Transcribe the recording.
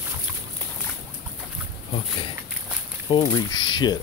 Okay. Holy shit.